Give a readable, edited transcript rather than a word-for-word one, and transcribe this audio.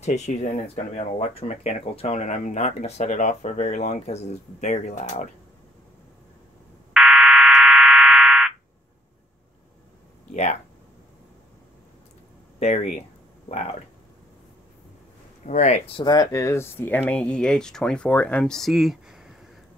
Tissues in. It's going to be on electromechanical tone, and I'm not going to set it off for very long because it's very loud. Yeah. Very loud. Alright, so that is the MAEH 24MC.